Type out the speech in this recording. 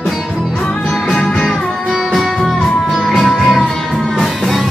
(no speech)